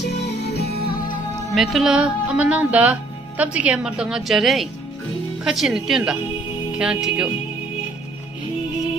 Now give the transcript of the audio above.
མེ་ཏོག་ལ་ཨ་མ་གནང་ད། སྟབས་ཅིག་ཡ་མར་ད་ང་སྦྱར་ཡ་ཡིན། ཁ་ཕྱེ་ནས་སྟོན་ད། ཁྱེད་རང་བྲིས་རྒྱུ།